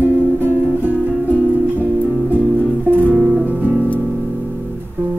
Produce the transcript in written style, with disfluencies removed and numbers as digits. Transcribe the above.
(no speech)